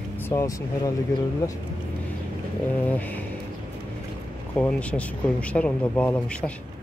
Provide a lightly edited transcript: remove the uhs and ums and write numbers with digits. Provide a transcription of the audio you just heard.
Sağ olsun herhalde görevliler. Kovanın içine su koymuşlar. Onu da bağlamışlar.